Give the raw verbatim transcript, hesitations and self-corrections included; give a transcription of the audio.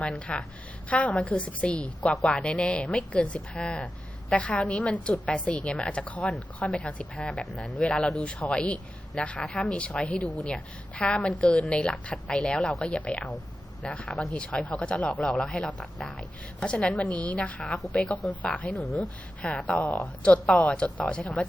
มันค่ะ ค่าของมันคือ สิบสี่ กว่ากว่าแน่ๆ ไม่เกิน สิบห้า แต่คราวนี้มันจุดแปดสี่ไง มันอาจจะค่อน ค่อนไปทาง สิบห้า แบบนั้น เวลาเราดู choice นะคะ ถ้ามี choice ให้ดูเนี่ย ถ้ามันเกินในหลักถัดไปแล้วเราก็อย่าไปเอานะคะ บางที choice เขาก็จะหลอกหลอกเราให้เราตัดได้ เพราะฉะนั้นวันนี้นะคะครูเป้ก็คงฝากให้หนูหาต่อ จดต่อ จดต่อใช้คำว่า